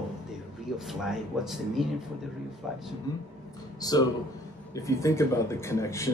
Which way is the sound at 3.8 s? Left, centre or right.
Centre.